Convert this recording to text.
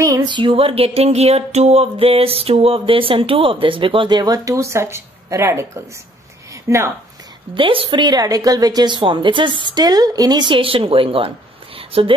Means you were getting here 2 of this, 2 of this and 2 of this, because there were two such radicals. Now, this free radical which is formed, this is still initiation going on. So